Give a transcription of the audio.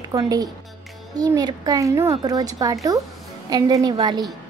పెట్టుకోండి. ఈ మిరపకాయలను ఒక రోజు పాటు ఎండనివ్వాలి.